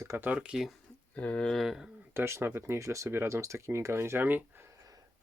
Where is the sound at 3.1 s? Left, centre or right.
Right.